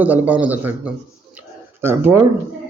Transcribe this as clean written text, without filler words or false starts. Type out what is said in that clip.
তাহলে পাওনাদার থাকতো। তারপর।